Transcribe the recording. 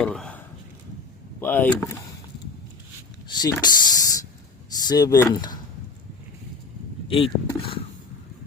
5, 6, 7, 8.